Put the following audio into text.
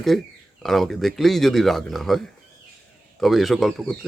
আর আমাকে দেখলেই যদি রাগ না হয় তবে এসো গল্প করতে।